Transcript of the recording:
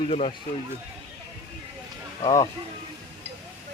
দুজন আসছে ওই যে। আহ।